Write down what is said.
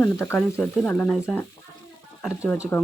ரெண்டு தக்காளியும் சேர்த்து நல்லா நைஸாக அரைச்சி வச்சுக்கோங்க.